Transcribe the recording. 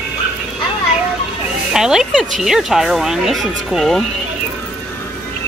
I like the teeter-totter one. This is cool.